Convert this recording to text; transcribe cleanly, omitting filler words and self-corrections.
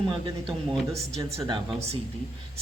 Mga ganitong modus dyan sa Davao City.